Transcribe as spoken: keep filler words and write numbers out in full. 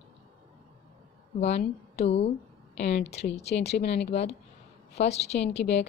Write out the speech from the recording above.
One two and three. Chain three बनाने के बाद फर्स्ट चेन की बैक।